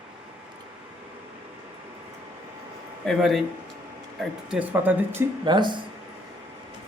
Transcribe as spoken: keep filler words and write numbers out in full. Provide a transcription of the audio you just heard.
এবারে একটু তেজপাতা দিচ্ছি, ব্যাস।